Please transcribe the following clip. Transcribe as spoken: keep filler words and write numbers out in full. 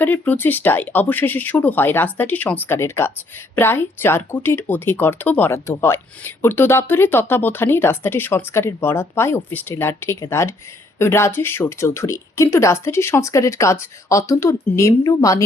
সরকারের প্রচেষ্টায় অবশেষে শুরু হয় রাস্তাটি সংস্কারের কাজ। প্রায় চার কোটির অধিক অর্থ বরাদ্দ হয়। পূর্ত দপ্তরের তত্ত্বাবধানে রাস্তাটি সংস্কারের বরাত পায় অফিস টিলার ঠিকাদার রাজেশ্বর চৌধুরী। কিন্তু রাস্তাটি সংস্কারের কাজ অত্যন্ত নিম্নমানের।